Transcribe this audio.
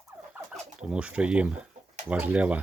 Тому що їм важлива.